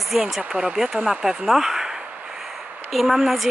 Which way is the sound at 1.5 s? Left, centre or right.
Centre.